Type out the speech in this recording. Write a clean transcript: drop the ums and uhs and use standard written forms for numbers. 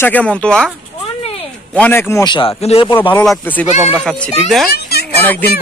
কেমন তো? অনেক মশা, কিন্তু এরপর ভালো লাগতেছে, এভাবে আমরা খাচ্ছি, ঠিক না? অনেকদিন।